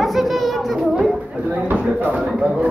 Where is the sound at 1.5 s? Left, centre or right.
Right.